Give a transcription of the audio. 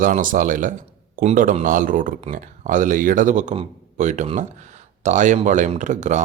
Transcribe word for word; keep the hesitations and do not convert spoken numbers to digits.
பிரதான சாலையில் குண்டடம் நாலு ரோடு இருக்குங்க. அதில் இடது பக்கம் போயிட்டோம்னா தாயம்பாளையம்ன்ற கிராமம்.